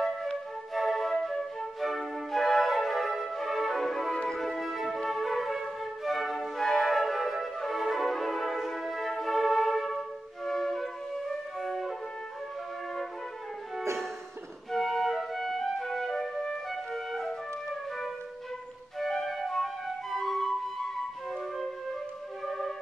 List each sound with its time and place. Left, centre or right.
0.7 s flute: centre
1.8 s music: centre
4.1 s music: centre
4.4 s music: centre
14.7 s music: centre
16.7 s flute: centre
19.6 s flute: centre